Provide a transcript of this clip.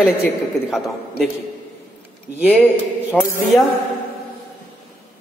पहले चेक करके दिखाता हूँ। देखिए ये सॉल्ट लिया।